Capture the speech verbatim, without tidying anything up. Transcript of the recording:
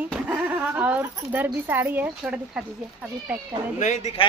और उधर भी साड़ी है, थोड़ा दिखा दीजिए, अभी पैक कर रहे हैं। नहीं दिखाए।